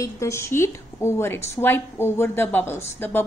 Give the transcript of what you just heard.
Take the sheet over it, swipe over the bubbles. The